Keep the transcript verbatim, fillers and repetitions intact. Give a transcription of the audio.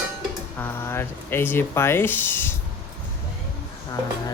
আর এই যে পায়েস। আর।